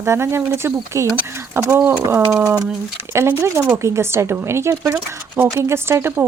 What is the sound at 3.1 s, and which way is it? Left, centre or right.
Speech, right.